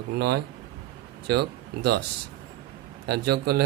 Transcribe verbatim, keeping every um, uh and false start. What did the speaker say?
নয় যোগ দশ, আর যোগ করলে।